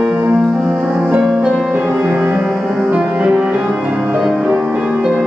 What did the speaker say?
(no speech)